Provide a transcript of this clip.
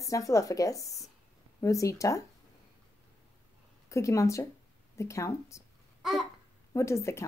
Snuffleupagus, Rosita, Cookie Monster, the Count. What does the Count